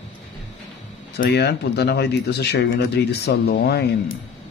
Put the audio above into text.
So ayan, punta na kayo dito sa Sherwin Ladrido Salon.